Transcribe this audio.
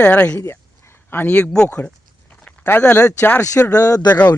राहिली त्या आणि एक बोकड. काय झालं, चार शिरड दगावली.